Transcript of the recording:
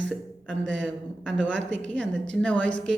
அந்த வார்த்தைக்கு அந்த சின்ன வாய்ஸ்க்கே.